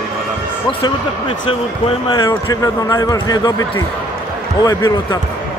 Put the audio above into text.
Posle utakmice u kojima je očigledno najvažnije dobiti, ovo je bilo tako.